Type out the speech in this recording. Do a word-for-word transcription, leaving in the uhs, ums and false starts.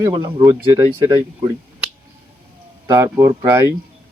বললাম, রোজ যেটাই সেটাই করি। তারপর প্রায়।